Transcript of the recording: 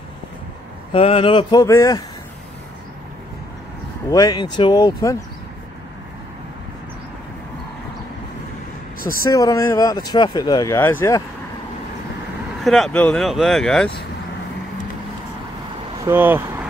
Another pub here, waiting to open. So see what I mean about the traffic there, guys, yeah? Look at that building up there, guys. So